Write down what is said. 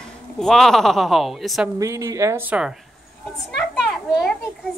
Wow, it's a mini Elsa. It's not that rare because